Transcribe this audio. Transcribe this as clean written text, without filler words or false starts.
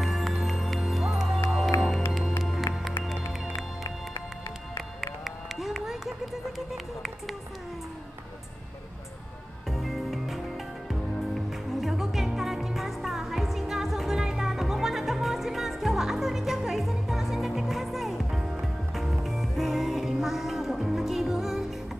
ではもう一曲続けて聴いてください。兵庫県から来ましたハイシンガーソングライターのももなと申します。今日はあと2曲一緒に楽しんでってください。ねえ今どんな気分？